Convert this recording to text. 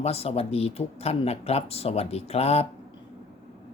ว่าสวัสดีทุกท่านนะครับ สวัสดีครับ